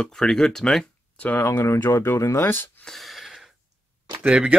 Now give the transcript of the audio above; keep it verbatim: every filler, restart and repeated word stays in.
Look pretty good to me. So I'm going to enjoy building those. There we go.